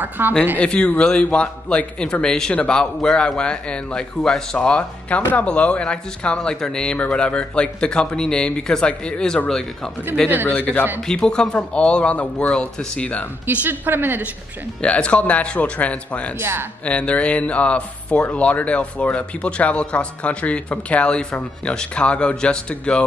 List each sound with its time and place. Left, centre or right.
0.2 s speech: right
0.6 s a man's voice: left
5.3 s a man's voice: left
10.4 s a man's voice: left
11.0 s a man's voice: centre; by 13.3 s left
13.7 s a woman's voice: right
14.8 s speech: left
16.3 s a woman's voice: right
16.8 s speech: left